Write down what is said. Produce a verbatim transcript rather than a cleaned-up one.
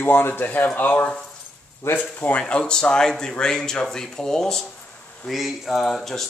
Wanted to have our lift point outside the range of the poles, we uh, just